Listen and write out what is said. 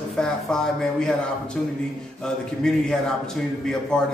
The Fab Five, man, we had an opportunity, the community had an opportunity to be a part